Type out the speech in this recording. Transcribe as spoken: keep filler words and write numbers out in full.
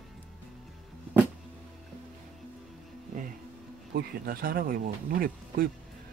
예, 보십시오. 나사나가 뭐 눈에 거의.